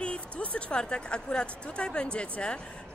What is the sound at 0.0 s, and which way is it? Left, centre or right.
Speech, left.